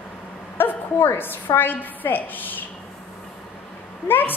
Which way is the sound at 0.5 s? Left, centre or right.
Left.